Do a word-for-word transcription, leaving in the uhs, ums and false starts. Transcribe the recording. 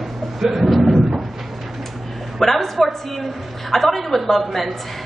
When I was fourteen, I thought I knew what love meant.